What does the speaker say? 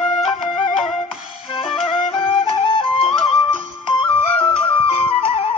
(no speech)